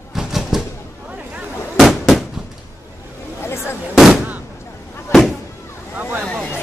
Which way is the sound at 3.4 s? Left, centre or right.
Left.